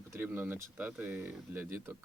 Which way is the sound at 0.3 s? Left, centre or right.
Right.